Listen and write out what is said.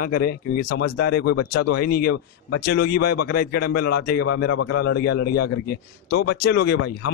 करे, क्योंकि समझदार है, कोई बच्चा तो है नहीं कि बच्चे लोग ही भाई बकरा ईद के टाइम पे लड़ाते हैं कि भाई मेरा बकरा लड़ गया लड़ गया करके, तो बच्चे लोग हैं भाई। हम।